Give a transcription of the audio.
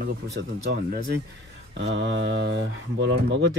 फुर्सद हुन्छ भनेर चाहिँ बोलाउनु भएको।